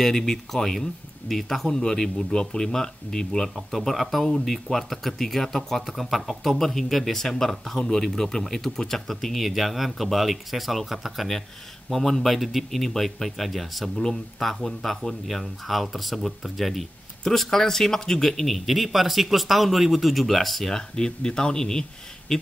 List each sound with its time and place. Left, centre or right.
0.0 s speech: centre
3.4 s speech: centre
5.9 s speech: centre
20.7 s speech: centre